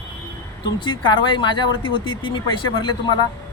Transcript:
तुमची कारवाई माझ्यावरती होती, ती मी पैसे भरले तुम्हाला.